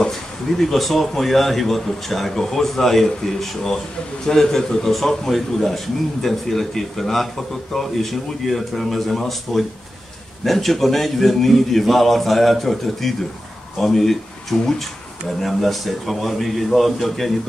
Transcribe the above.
Mindig a szakmai elhivatottság, a hozzáértés, a szeretetet, a szakmai tudás mindenféleképpen áthatotta, és én úgy értelmezem azt, hogy nem csak a 44 év vállalatnál eltöltött idő, ami csúcs, mert nem lesz egy hamar még egy valaki, aki ennyit.